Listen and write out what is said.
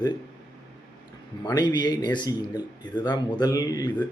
மனைவியை நேசியுங்கள், இதுதான் முதல் இது.